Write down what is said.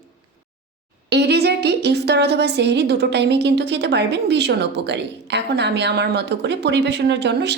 এই ডেজার্টটি ইফতার অথবা সেহরি দুটো টাইমে কিন্তু খেতে পারবেন, ভীষণ উপকারী। এখন আমি আমার মতো করে পরিবেশনের জন্য।